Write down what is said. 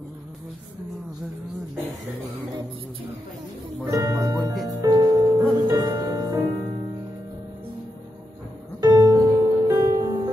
Может, будем петь?